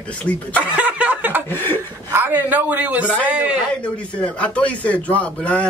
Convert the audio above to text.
To sleep and I didn't know what he was saying. I didn't know what he said. I thought he said drop, but I